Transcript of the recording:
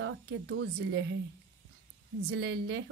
लद्दाख के दो ज़िले हैं, ज़िले लेह।